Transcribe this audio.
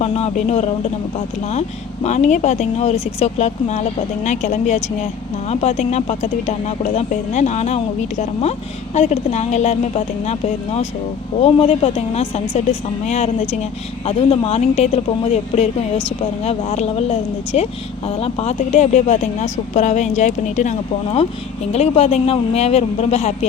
பண்ணோம் அப்படின்னு ஒரு ரவுண்டு நம்ம பார்த்துலாம். மார்னிங்கே பார்த்தீங்கன்னா ஒரு 6 o'clock மேலே பார்த்தீங்கன்னா கிளம்பியாச்சுங்க. நான் பார்த்தீங்கன்னா பக்கத்து வீட்டு அண்ணா கூட தான் போயிருந்தேன். நானும் அவங்க வீட்டுக்காரம்மா, அதுக்கடுத்து நாங்கள் எல்லாருமே பார்த்தீங்கன்னா போயிருந்தோம். ஸோ போகும்போதே பார்த்தீங்கன்னா சன்செட்டு செம்மையாக இருந்துச்சுங்க. அதுவும் இந்த மார்னிங் டயத்தில் போகும்போது எப்படி இருக்கும் யோசிச்சு பாருங்கள், வேறு லெவலில் இருந்துச்சு. அதெல்லாம் பார்த்துக்கிட்டே அப்படியே பார்த்தீங்கன்னா சூப்பராகவே என்ஜாய் பண்ணிவிட்டு நாங்கள் போனோம். எங்களுக்கு பார்த்தீங்கன்னா உண்மையாகவே ரொம்ப ரொம்ப ஹாப்பியாக.